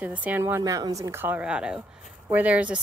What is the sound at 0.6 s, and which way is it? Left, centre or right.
Speech, right.